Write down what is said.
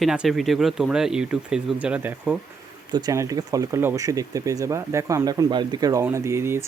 সেই নাচের ভিডিওগুলো তোমরা ইউটিউব, ফেসবুক যারা দেখো, তো চ্যানেলটিকে ফলো করলে অবশ্যই দেখতে পেয়ে যাবা। দেখো আমরা এখন বাড়ির দিকে রওনা দিয়ে দিয়েছি।